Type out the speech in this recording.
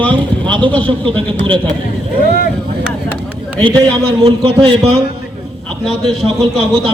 মাদকাসক্ত থেকে দূরে থাকুন। এইটাই আমার মূল কথা। এবং আপনাদের সকলকে অবগত।